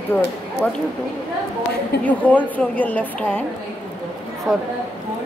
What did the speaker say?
Good. What you do? You hold from your left hand for.